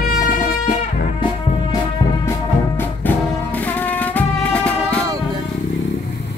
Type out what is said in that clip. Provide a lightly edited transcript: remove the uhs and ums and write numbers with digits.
(no speech)